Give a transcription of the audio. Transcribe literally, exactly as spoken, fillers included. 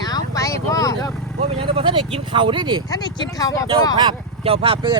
เอาไปพ่อ บ่เป็นหยังบ่ทันได้กินข้าวดิดิ ท่านได้กินข้าวบ่ เจ้า พ่อ ภาพเจ้าภาพไป